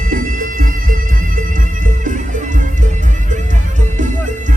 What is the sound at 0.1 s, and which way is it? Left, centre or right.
Music, right.